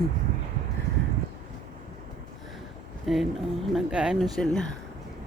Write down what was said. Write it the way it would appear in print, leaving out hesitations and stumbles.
Ayun, oh, nag-aano sila.